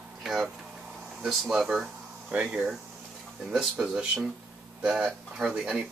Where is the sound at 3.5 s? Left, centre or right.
Centre.